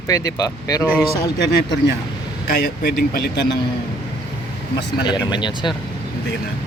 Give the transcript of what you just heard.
Pwede pa, pero Hindi, sa alternator niya, kaya pwedeng palitan ng mas malaki. Kaya naman yan, sir. Hindi na.